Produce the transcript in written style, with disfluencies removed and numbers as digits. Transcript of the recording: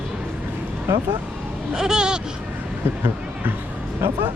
Apa? Apa?